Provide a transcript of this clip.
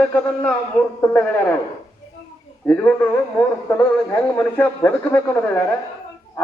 ಅದನ್ನ ಮೂರು ಸ್ಥಳ ಹೇಳ್ಯಾರ ಅವ್ರು. ನಿಜಗೊಂಡ್ರು ಮೂರು ಸ್ಥಳದೊಳಗೆ ಹೆಂಗ್ ಮನುಷ್ಯ ಬದುಕಬೇಕು ಅನ್ನೋದು ಹೇಳ್ಯಾರ.